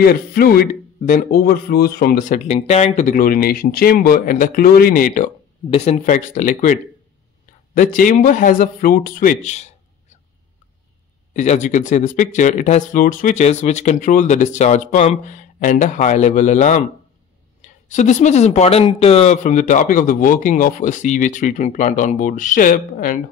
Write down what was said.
Clear fluid then overflows from the settling tank to the chlorination chamber, and the chlorinator disinfects the liquid. The chamber has a float switch. As you can see in this picture, it has float switches which control the discharge pump and a high level alarm. So this much is important from the topic of the working of a sewage treatment plant on board a ship, and